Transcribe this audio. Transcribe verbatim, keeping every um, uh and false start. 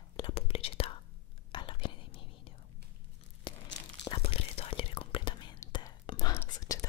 La pubblicità alla fine dei miei video. La potrei togliere completamente, ma succede.